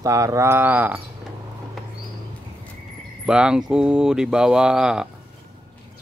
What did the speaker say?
Utara. Bangku dibawa.